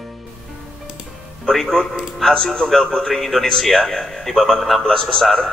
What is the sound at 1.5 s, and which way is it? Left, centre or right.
A man's voice, centre.